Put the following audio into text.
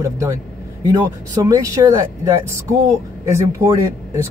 Have done. So make sure that school is important and